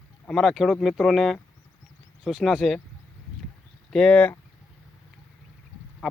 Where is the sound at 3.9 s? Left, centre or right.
Centre.